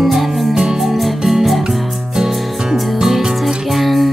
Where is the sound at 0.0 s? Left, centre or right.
Centre.